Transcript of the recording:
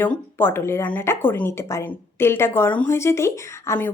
পটলের রান্নাটা করে নিতে পারেন। তেলটা গরম হয়ে যেতেই আমি